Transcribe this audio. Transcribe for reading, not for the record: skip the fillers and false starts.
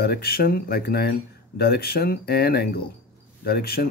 Direction, like 9, direction and angle, direction.